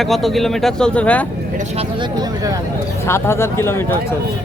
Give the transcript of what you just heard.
কত কিলোমিটার চলছে ভাইয়া? এটা 7000 কিলোমিটার। 7000 কিলোমিটার চলছে।